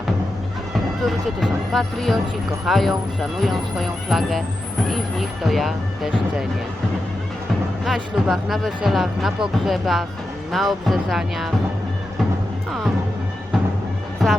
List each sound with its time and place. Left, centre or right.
1.0 s speech: centre
7.9 s speech: centre
14.2 s music: centre